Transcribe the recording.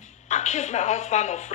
Accuse my husband of.